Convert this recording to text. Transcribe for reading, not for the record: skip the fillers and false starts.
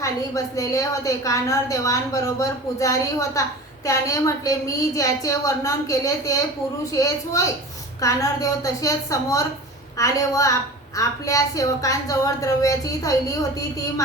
खाली बसलेले होते. कान्हरदेवांबरोबर पुजारी होता. त्याने म्हटले, मी ज्याचे वर्णन केले ते पुरुष हेच होय. कान्हरदेव तसेच समोर आले व आपल्या सेवकांजवळ द्रव्याची थैली होती ती.